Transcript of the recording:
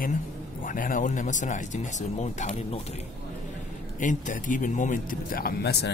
هنا، وإحنا هنا قلنا مثلا عايزين نحسب ال moment حوالين النقطة A. انت هتجيب ال moment بتاع مثلا.